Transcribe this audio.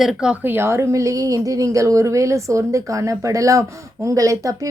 இதற்காக யாருமில்லையே என்று நீங்கள் ஒருவேளை சோர்ந்து காணப்படலாம். உங்களை தப்பி.